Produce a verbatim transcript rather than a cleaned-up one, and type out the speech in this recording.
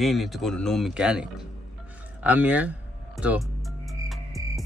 You ain't need to go to no mechanic. I'm here to.